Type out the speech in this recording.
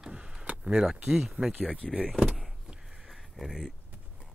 Primeiro aqui, como é que é aqui, vem? Pera aí.